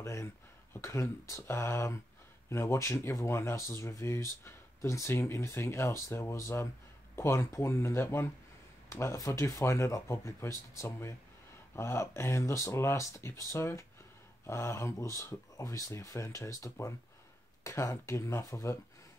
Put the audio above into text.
And I couldn't, you know, watching everyone else's reviews, didn't seem anything else that was quite important in that one. If I do find it, I'll probably post it somewhere. And this last episode was obviously a fantastic one. Can't get enough of it.